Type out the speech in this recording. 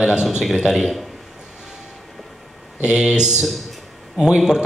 De la subsecretaría. Es muy importante.